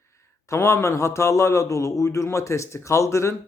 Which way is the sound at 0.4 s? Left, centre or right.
Left.